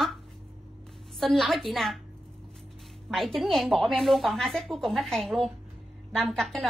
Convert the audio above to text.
Xinh lắm mấy chị nào. 79.000 bộ em luôn, còn hai set cuối cùng hết hàng luôn. Đầm cặp cho.